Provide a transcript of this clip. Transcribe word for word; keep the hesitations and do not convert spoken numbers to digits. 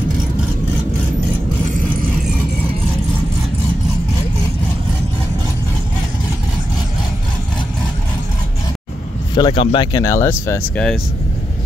I feel like I'm back in L S Fest, guys.